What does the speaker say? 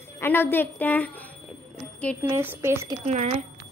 And अब देखते हैं किट में स्पेस कितना है।